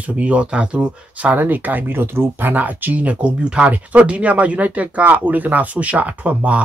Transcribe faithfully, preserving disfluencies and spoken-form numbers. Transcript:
ဆိုပြီးတော့ဒါသူတို့စာတန်းတွေကင်ပြီးတော့သူတို့ဘဏ္ဍာအကြီးနဲ့ဂုဏ်ပြုထားတယ်။ဆိုတော့ဒီနေရာမှာ United က Ole Gunnar Solskjaer အထွက်မှာ